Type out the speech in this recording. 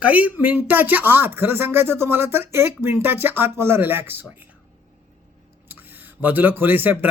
काही मिनिटाच्या आत, खरं सांगायचं तुम्हाला तर 1 मिनिटाच्या आत मला रिलॅक्स वाटलं. बाजूला खोलेसाहेब.